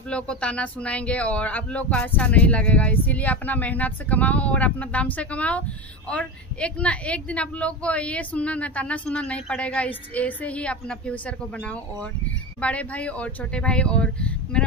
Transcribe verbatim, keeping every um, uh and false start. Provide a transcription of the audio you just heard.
लोग को ताना सुनाएंगे और आप लोग को अच्छा नहीं लगेगा। इसीलिए अपना मेहनत से कमाओ और अपना दाम से कमाओ और एक ना एक दिन आप लोग को ये सुनना ना ताना सुनना नहीं पड़ेगा। इस ऐसे ही अपना फ्यूचर को बनाओ। और बड़े भाई और छोटे भाई और मेरा।